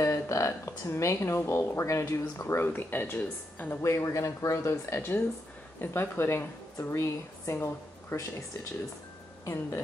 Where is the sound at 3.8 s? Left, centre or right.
Left.